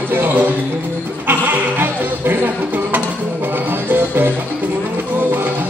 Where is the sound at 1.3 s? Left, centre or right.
Right.